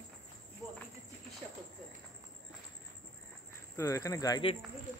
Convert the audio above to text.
বন্দিদের চিকিৎসা করতো। তো এখানে গাইডেড।